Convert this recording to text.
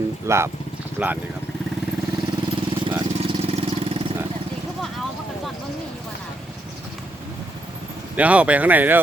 ลาบร้านนี้ครับ ร้าน นี่คือบ่เอา ผักกระจ้อนมันมีอยู่บ่น่ะ เดี๋ยวเฮาไปข้างในแล้ว